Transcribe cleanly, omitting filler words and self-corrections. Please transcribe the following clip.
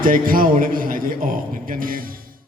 ใจเข้าแล้วก็หายใจออกเหมือนกันไง